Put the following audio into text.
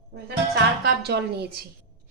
এখানে 4 কাপ জল নিয়েছি।